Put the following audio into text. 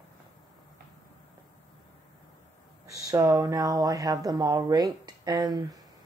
So now I have them all ranked, and